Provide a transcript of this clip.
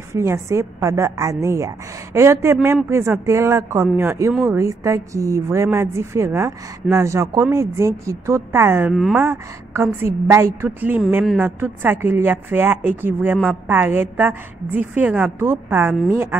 Enfliyanse pandan ane a. E yo te menm prezante l kòm yon imorist ki vrèman diferan nan jan komedyen ki totalman kòmsi bay tout li menm nan tout sa ke li ap fè a e ki vrèman parèt diferan tou pami.